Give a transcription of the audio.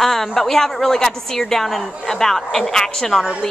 But we haven't really got to see her down and about in action on her leash.